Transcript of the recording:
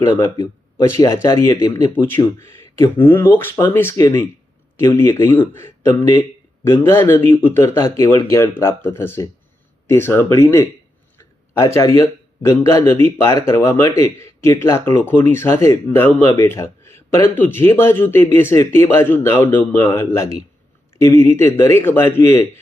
આપ્યું. પછી આચાર્યએ તેમને પૂછ્યું કે હું મોક્ષ પામીશ કે નહીં? કેવલીએ કહ્યું, તમને ગંગા નદી ઉતરતા કેવળ જ્ઞાન પ્રાપ્ત થશે. તે સાંભળીને આચાર્ય ગંગા નદી પાર કરવા માટે કેટલાક લોકોની સાથે નાવમાં બેઠા, પરંતુ જે બાજુ તે બેસે તે બાજુ નાવ નમવા લાગી. એવી રીતે દરેક બાજુએ.